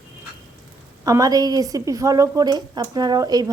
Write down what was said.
আমার এই recipe follow করে আপনারাও এই।